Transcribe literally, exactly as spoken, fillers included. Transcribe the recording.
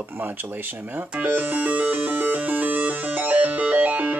Modulation amount.